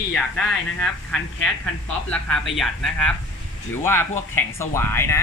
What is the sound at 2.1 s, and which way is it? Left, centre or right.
Speech, centre.